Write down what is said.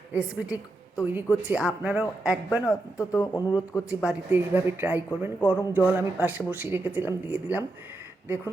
রেসিপিটি তৈরি করছি, আপনারাও একবার অন্তত অনুরোধ করছি বাড়িতে এইভাবে ট্রাই করবেন। গরম জল আমি পাশে বসিয়ে রেখেছিলাম, দিয়ে দিলাম। দেখুন।